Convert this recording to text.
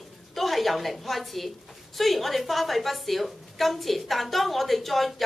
都係由零開始。雖然我哋花費不少金錢，但當我哋再有